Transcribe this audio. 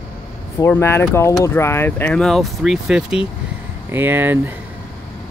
4MATIC all-wheel drive, ML350, and